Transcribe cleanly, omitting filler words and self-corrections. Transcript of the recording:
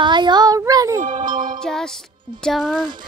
I already just done.